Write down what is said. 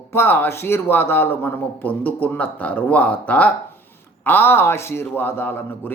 గొప్ప ఆశీర్వాదాలు మనము పొందుకున్న తరువాత ఆ ఆశీర్వాదాలను గురించి.